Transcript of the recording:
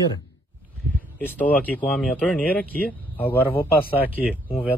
Estou aqui com a minha torneira aqui, agora vou passar aqui um.